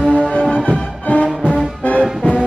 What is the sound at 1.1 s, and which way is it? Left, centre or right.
Music, left.